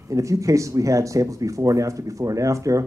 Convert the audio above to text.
In a few cases, we had samples before and after, before and after.